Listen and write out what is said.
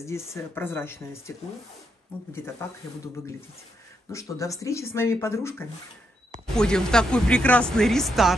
Здесь прозрачное стекло. Вот где-то так я буду выглядеть. Ну что, до встречи с моими подружками. Ходим в такой прекрасный ресторан.